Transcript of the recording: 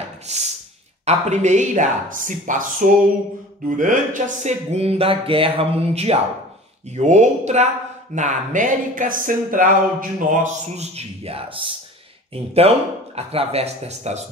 A primeira se passou durante a Segunda Guerra Mundial e outra na América Central de nossos dias. Então, através destas